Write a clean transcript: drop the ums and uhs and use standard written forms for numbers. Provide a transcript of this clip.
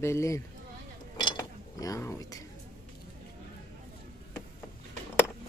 Belén. Ya, uite.